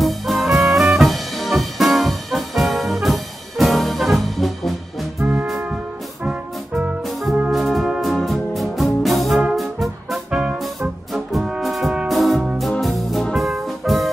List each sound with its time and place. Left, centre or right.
0.0 s music: centre
5.2 s music: centre
6.2 s brass instrument: centre
7.5 s music: centre
9.0 s brass instrument: centre
9.4 s music: centre